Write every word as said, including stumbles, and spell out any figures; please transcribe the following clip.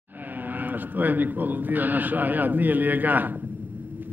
A što je Nikolu bio naša jad, nije li je ga?